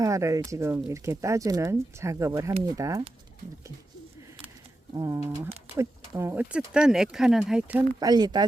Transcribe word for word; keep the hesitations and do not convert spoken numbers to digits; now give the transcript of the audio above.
를 지금 이렇게 따주는 작업을 합니다. 이렇게 어, 어쨌든 액화는 하여튼 빨리 따.